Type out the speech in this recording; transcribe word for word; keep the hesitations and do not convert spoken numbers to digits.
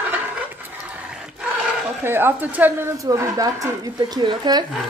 Okay, after ten minutes we'll be back to eat the kheer, okay?